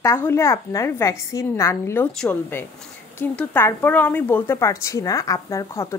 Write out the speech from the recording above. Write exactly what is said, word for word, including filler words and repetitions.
তাহলে আপনার ভ্যাকসিন না নিলেও চলবে। কিন্তু তারপরও আমি বলতে পারছি না আপনার ক্ষত।